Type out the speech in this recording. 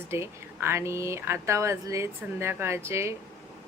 Day आणि आता वाजले संध्याकाळचे.